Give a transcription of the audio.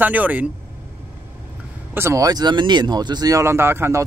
360。为什么我一直在那边念哦？就是要让大家看到。